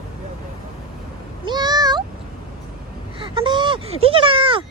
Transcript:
മ്യാവ്. അമ്മേ, തീറ്റടാ.